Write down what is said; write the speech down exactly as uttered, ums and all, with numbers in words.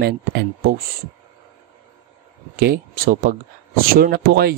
And post. Okay? So, pag sure na po kayo.